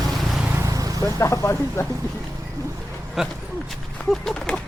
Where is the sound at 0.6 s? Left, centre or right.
Right.